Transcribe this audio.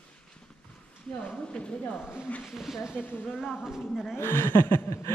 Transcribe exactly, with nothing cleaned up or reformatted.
Giờ mới từ bây giờ cái tủ lo lo học gì đấy.